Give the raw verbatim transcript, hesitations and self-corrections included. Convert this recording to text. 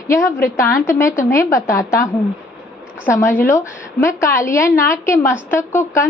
यह वृतांत मैं तुम्हें बताता हूँ, समझ लो। मैं कालिया नाग के मस्तक को।